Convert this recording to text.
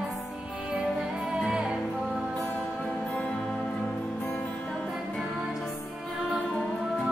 Se eleva, tanto é grande seu amor.